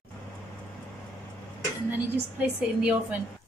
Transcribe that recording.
And then you just place it in the oven.